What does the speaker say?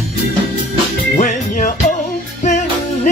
When you open.